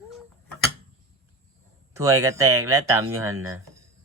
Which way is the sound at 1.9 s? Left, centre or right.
Centre.